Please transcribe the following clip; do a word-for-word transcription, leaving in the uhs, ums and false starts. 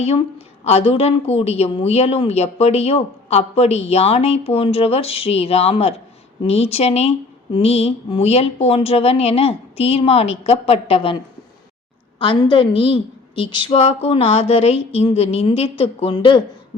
யானையும் அதுடன் கூடிய முயலும் எப்படியோ அப்படி யானை போன்றவர் ஸ்ரீ ராமர். நீச்சனே, நீ முயல் போன்றவன் என தீர்மானிக்கப்பட்டவன். அந்த நீ இக்ஷ்வாகுநாதரை இங்கு நிந்தித்துக் கொண்டு.